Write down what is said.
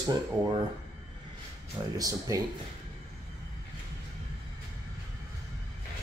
Or just some paint.